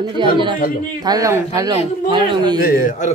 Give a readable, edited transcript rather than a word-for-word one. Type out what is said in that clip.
마늘이 아니라 달롱. 달롱이. 예, 예, 알았.